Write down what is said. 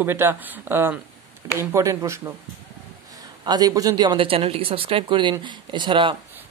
এটা ইম্পর্টেন্ট প্রশ্ন। আজ এই পর্যন্তই। আমাদের চ্যানেলটিকে সাবস্ক্রাইব করে দিন। এছাড়া।